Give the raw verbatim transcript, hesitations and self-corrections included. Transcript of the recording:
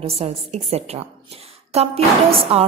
Results, et cetera. Computers are